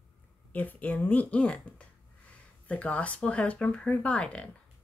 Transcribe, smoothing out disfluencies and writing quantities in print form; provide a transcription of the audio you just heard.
If in the end the gospel has been provided,